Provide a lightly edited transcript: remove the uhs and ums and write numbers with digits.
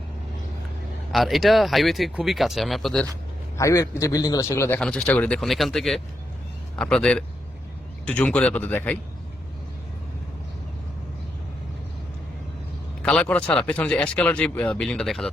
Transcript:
আর এটা হাইওয়ে থেকে খুবই কাছে। আমি আপনাদের হাইওয়ের যে বিল্ডিংগুলো সেগুলো দেখানোর চেষ্টা করি। দেখুন, এখান থেকে আপনাদের একটু জুম করে আপনাদের দেখাই। কালার করা ছাড়া পেছনে যে অ্যাশ কালার যে বিল্ডিংটা দেখা যাচ্ছে।